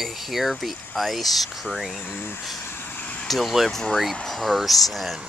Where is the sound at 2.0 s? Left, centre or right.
Left.